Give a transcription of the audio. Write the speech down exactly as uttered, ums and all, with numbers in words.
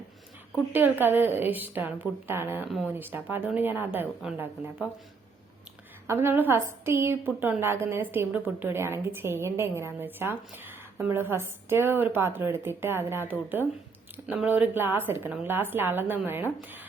കുട്ടികൾക്കത് ഇഷ്ടമാണ്, പുട്ടാണ് മോനിഷ്ടം. അപ്പോൾ അതുകൊണ്ട് ഞാൻ അത് ഉണ്ടാക്കുന്നത്. അപ്പോൾ അപ്പോൾ നമ്മൾ ഫസ്റ്റ് ഈ പുട്ടുണ്ടാക്കുന്നതിന് സ്റ്റീംഡ് പുട്ടുവടയാണെങ്കിൽ ചെയ്യേണ്ടത് എങ്ങനെയാണെന്ന് വെച്ചാൽ, നമ്മൾ ഫസ്റ്റ് ഒരു പാത്രം എടുത്തിട്ട് അതിനകത്തോട്ട് നമ്മളൊരു ഗ്ലാസ് എടുക്കണം. ഗ്ലാസ്സിൽ അളന്നും വേണം.